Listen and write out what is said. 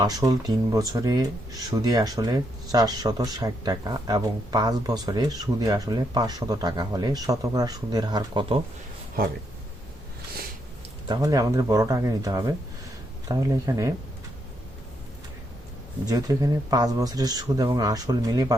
আসল 3 বছরে সুদে আসলে 460 টাকা এবং 5 বছরে সুদে আসলে 500 টাকা হলে শতকরা সুদের হার কত হবে? তাহলে আমাদের বড়টা আগে নিতে হবে। তাহলে এখানে যেহেতু এখানে 5 বছরের সুদ এবং আসল মিলে।